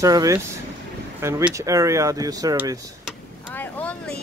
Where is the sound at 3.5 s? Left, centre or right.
Centre.